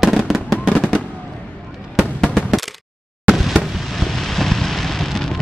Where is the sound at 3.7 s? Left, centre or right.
Centre.